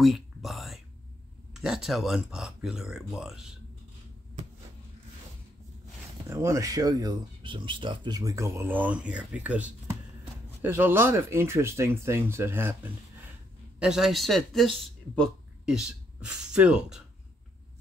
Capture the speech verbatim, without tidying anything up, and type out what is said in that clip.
Squeaked by. That's how unpopular it was. I want to show you some stuff as we go along here because there's a lot of interesting things that happened. As I said, this book is filled.